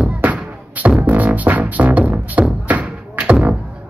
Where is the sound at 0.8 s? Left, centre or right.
Right.